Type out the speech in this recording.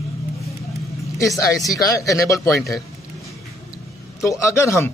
इस आईसी का enable point है। तो अगर हम